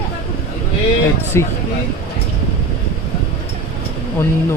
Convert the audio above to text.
Let's see. ಒಂದು.